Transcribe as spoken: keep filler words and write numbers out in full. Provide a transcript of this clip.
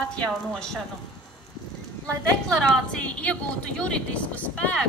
Atjaunošanu. Lai deklarācija iegūtu juridisku spēku,